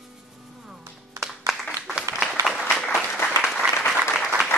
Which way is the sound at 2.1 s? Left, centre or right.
Right.